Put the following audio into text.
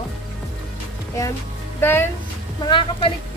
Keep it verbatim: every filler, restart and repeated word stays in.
Ayan. Then, makakapalit.